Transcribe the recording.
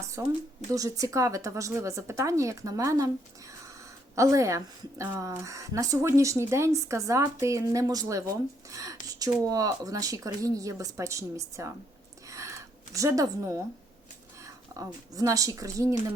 Дуже цікаве та важливе запитання, як на мене. Але на сьогоднішній день сказати неможливо, що в нашій країні є безпечні місця. Вже давно в нашій країні немає.